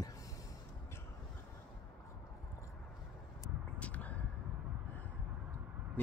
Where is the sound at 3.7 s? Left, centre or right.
Left.